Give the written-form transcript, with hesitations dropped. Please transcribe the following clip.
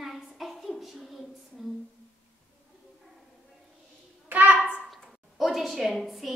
Nice. I think she hates me. Cut! Audition, scene.